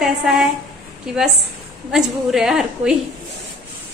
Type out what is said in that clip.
ऐसा है कि बस मजबूर है हर कोई।